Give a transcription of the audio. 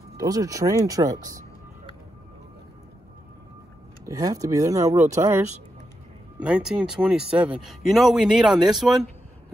Those are train trucks. They have to be. They're not real tires. 1927. You know what we need on this one?